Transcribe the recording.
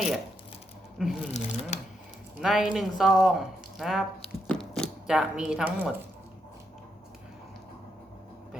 อ่ะ อื้อหือ ในหนึ่งซองนะครับ จะมีทั้งหมด